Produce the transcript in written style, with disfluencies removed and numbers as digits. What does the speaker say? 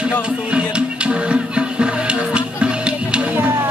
យកស៊ូទៀត។